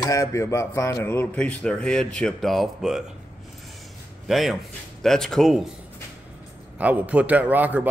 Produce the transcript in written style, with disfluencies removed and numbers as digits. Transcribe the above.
Happy about finding a little piece of their head chipped off, but damn, that's cool. I will put that Rockerbox